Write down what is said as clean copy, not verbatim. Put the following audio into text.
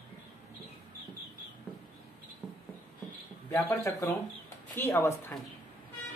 व्यापार चक्रों की अवस्थाएं।